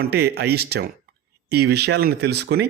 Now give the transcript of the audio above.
అంటే అయిష్టం. ఈ విషయాలను తెలుసుకుని.